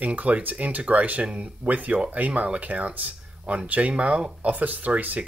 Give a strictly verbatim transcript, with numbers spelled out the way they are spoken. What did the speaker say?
Includes integration with your email accounts on Gmail, Office three sixty-five.